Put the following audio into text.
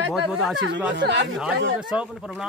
बहुत बहुत आशीर्वाद, हाथ जोड़ के सब प्रणाम।